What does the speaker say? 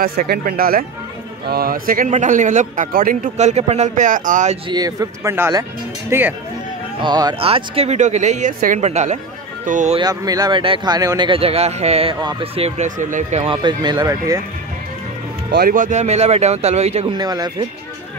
Second pandal है, second pandal नहीं मतलब अकॉर्डिंग टू कल के पंडाल पे आज ये फिफ्थ पंडाल है, ठीक है। और आज के वीडियो के लिए ये सेकंड पंडाल है। तो यहाँ पे मेला बैठा है, खाने होने का जगह है, वहाँ पे safe dress save life का, वहाँ पे मेला बैठी है। और भी बहुत मेला बैठा है, तलबगीचा घूमने वाला है फिर।